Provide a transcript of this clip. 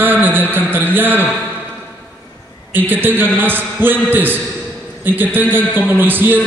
De alcantarillado, en que tengan más puentes, en que tengan, como lo hicieron.